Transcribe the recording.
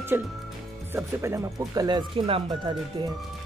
चलिए सबसे पहले हम आपको कलर्स के नाम बता देते हैं।